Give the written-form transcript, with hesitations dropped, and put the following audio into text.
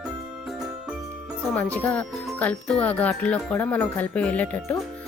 So మంచిగా కలుపుతూ ఆ ఘాట్లలో కూడా మనం కలిపి వెళ్ళేటట్టు.